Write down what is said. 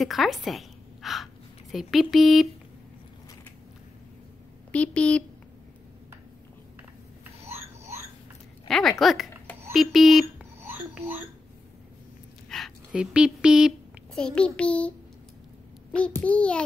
The car say? Say beep beep. Beep beep. Maverick, look. Beep beep. Beep beep. Say beep beep. Say beep beep. Beep beep.